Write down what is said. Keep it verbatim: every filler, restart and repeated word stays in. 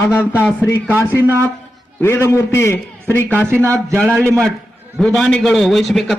ಆದಂತಹ ಶ್ರೀ ಕಾಶಿನಾಥ್ ವೇದಮೂರ್ತಿ ಶ್ರೀ ಕಾಶಿನಾಥ್ ಜಳಹಳ್ಳಿ ಮಠ್ ಭೂದಾನಿಗಳು ವಹಿಸಬೇಕ.